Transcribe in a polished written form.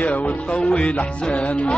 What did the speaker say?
وتقوي الأحزان.